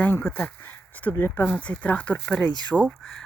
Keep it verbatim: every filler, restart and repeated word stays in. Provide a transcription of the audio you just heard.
Так, чи тут вже, певно, цей трактор перейшов.